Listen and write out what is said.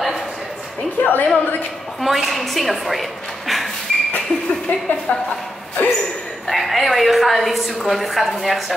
Denk je? Alleen maar omdat ik mooi ging zingen voor je. Nou ja, anyway, we gaan een lift zoeken, want dit gaat helemaal nergens over.